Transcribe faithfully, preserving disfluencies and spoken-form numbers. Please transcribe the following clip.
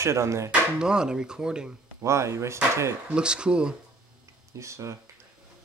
Shit on there. I'm not. I'm recording. Why? You're wasting tape. It looks cool. You suck.